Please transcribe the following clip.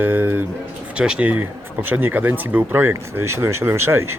Wcześniej, w poprzedniej kadencji był projekt 776.